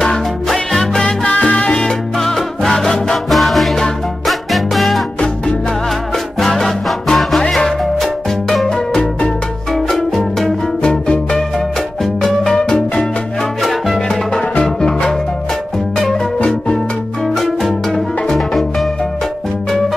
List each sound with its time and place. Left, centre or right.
0.5 s music: centre
1.0 s salsa music: left
1.9 s music: centre
3.3 s music: centre
6.4 s music: centre
8.6 s music: centre
9.8 s music: centre
10.8 s music: left
12.5 s music: left
13.6 s music: centre
14.6 s music: left
16.4 s music: left
17.4 s music: centre